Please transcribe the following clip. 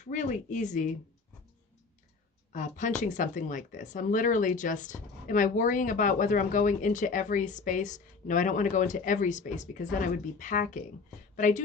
Really easy punching something like this. I'm literally just, am I worrying about whether I'm going into every space? No, I don't want to go into every space because then I would be packing. But I do